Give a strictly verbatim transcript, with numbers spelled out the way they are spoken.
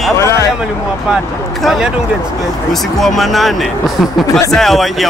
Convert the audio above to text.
Kama limewapata. Bali hata unge expect. Usiku wa manane. Masaa ya wa- ya.